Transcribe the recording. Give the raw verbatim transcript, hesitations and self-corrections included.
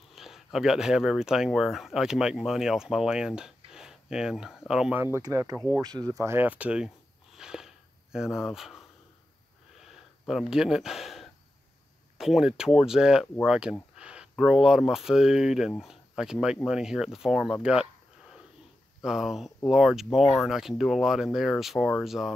I've got to have everything where I can make money off my land, and I don't mind looking after horses if I have to. And I've, but I'm getting it pointed towards that where I can grow a lot of my food and I can make money here at the farm. I've got a large barn. I can do a lot in there as far as, uh,